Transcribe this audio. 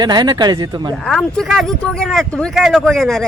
आहे ना काळजी तुम्हाला? आमची काळजी तो घेणार, तुम्ही काय लोक घेणार?